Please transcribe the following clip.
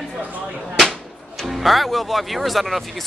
All right, Wheelvlog viewers, I don't know if you can